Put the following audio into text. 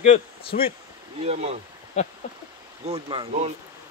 Good, sweet. Yeah, man. Good, man. No.